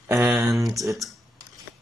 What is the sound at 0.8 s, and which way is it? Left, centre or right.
Speech, centre.